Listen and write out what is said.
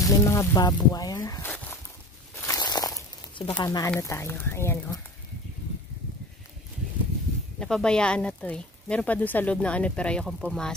May mga barbed wire. So baka maano tayo. Ayan oh. Napabayaan na to eh. Meron pa doon sa loob ng ano pero ayokong pumasok.